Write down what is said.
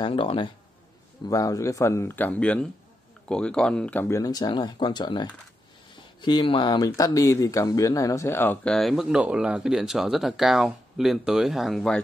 Sáng đỏ này vào cái phần cảm biến của cái con cảm biến ánh sáng này, quang trở này. Khi mà mình tắt đi thì cảm biến này nó sẽ ở cái mức độ là cái điện trở rất là cao, lên tới hàng vài.